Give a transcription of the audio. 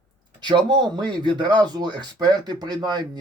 Чому ми відразу, експерти принаймні,